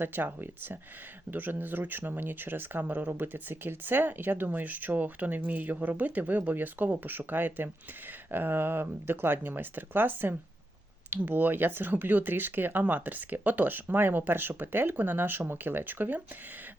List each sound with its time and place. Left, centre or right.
0.0 s speech: right